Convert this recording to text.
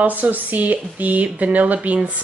Also see the vanilla bean.